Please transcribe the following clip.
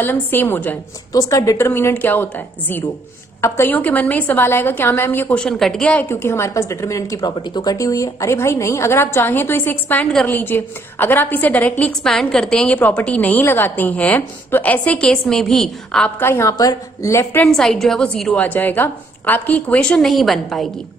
Column same हो जाए तो उसका डिटर्मिनेंट क्या होता है? जीरो। अब कईयों के मन में ये सवाल आएगा क्या मैम ये क्वेश्चन कट गया है क्योंकि हमारे पास डिटर्मिनेंट की प्रॉपर्टी तो कटी हुई है। अरे भाई नहीं, अगर आप चाहें तो इसे एक्सपैंड कर लीजिए। अगर आप इसे डायरेक्टली एक्सपैंड करते हैं, ये प्रॉपर्टी नहीं लगाते हैं, तो ऐसे केस में भी आपका यहाँ पर left hand side जो है वो जीरो आ जाएगा, आपकी इक्वेशन नहीं बन पाएगी।